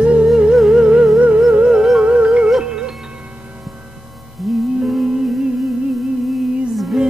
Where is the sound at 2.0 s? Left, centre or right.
Right.